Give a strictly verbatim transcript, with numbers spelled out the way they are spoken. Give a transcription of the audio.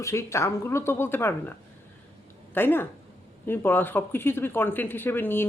সেই টার্মগুলো তো বলতে পারবে না, তাই না? তুমি পড়া সব কিছুই তুমি কন্টেন্ট হিসেবে নিয়ে।